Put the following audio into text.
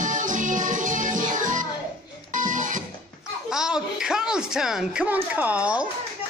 Oh, Carl's turn. Come on, Carl.